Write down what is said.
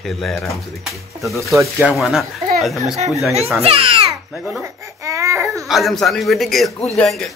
खेल रहा है आराम से, देखिए। तो दोस्तों आज क्या हुआ ना, आज हम स्कूल जाएंगे सानवी, नहीं बोलो, आज हम सानवी बेटी के स्कूल जाएंगे।